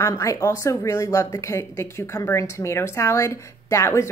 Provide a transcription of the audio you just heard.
I also really love the cucumber and tomato salad. That was